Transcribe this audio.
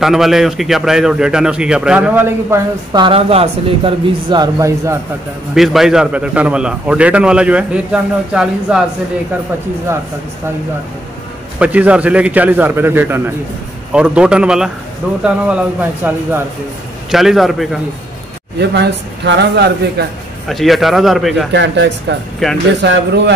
Ton वाले उसकी क्या प्राइस है और 1.5 टन है उसकी क्या प्राइस है? टन वाले की प्राइस 17,000 से लेकर 20,000 22,000 तक है। 20-22,000 रुपये तक टन वाला। और 1.5 टन वाला जो है? 1.5 टन 40,000 से लेकर 25,000 तक, 27,000 तक। 25,000 से लेकर 40,000 रुपये तक 1.5 टन है। और 2 टन वाला? 2 टन वाला भी 40,000 रुपये। 40,000 रुपये का। ये 18,000 रुपये का। अच्छा, ये 18,000 रुपये का कैंटेक्स का। ये साइब्रो।